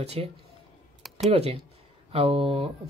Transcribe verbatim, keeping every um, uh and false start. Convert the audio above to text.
ଅଛି, ଠିକ୍ ଅଛି। ଆଉ।